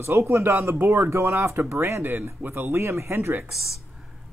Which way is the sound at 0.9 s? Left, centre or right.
Right.